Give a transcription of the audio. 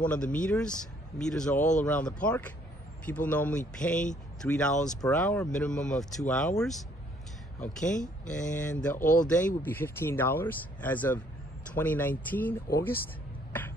One of the meters. Meters are all around the park. People normally pay $3 per hour, minimum of 2 hours. Okay, and all day would be $15 as of 2019, August.